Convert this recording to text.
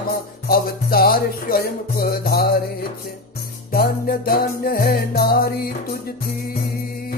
અવતાર સ્વયં પધારે છે. ધન્ય ધન્ય હે નારી તુજથી.